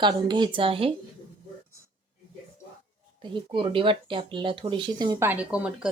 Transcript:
काढून घ्यायचं आहे. तर ही कोरडी वाटते आपल्याला थोडीशी, तुम्ही पाणी कोमट.